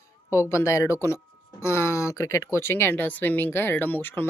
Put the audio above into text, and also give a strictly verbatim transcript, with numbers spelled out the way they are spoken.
ಹೋಗಿ ಬಂದ ಎರಡಕ್ಕೂ, cricket coaching and swimming ಎರಡು ಮುಗಿಸ್ಕೊಂಡು.